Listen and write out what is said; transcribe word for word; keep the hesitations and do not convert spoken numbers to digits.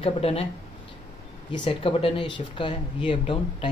का बटन है, ये सेट का बटन है, ये शिफ्ट का है, ये up down time.